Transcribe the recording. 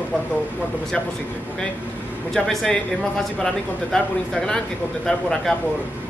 Cuanto me sea posible, ¿ok? Muchas veces es más fácil para mí contestar por Instagram que contestar por acá por